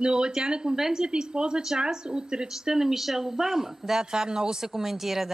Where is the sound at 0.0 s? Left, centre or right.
Right.